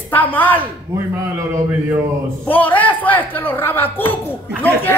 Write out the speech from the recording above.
Está mal. Muy malo, lo mi Dios. Por eso es que los rabacucus no quieren.